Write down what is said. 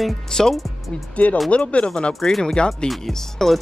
So we did a little bit of an upgrade and we got these. Let's